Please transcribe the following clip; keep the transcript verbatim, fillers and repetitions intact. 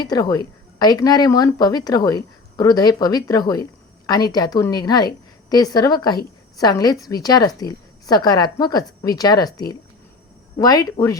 पवित्र होईल, ऐकणारे मन पवित्र होईल, हृदय पवित्र होईल आणि त्यातून निघणारे ते सर्व काही चांगलेच विचार असतील, सकारात्मकच विचार असतील. वाईट ऊर्जा.